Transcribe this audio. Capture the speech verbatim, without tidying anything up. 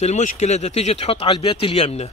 المشكلة إذا تيجي تحط على البيت اليمنى.